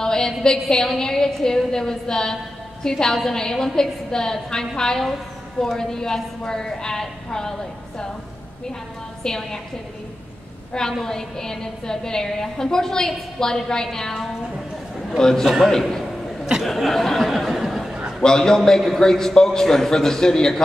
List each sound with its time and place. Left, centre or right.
0.0 s a sound: centre
0.4 s a woman's voice: centre
9.2 s a woman's voice: centre
10.7 s a woman's voice: centre
18.2 s a woman's voice: centre